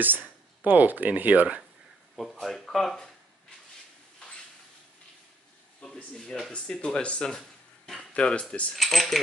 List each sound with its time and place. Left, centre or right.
0.0 s speech: right
2.4 s speech: centre
5.8 s a sound: centre
6.1 s speech: centre
6.5 s speech: centre
8.7 s speech: centre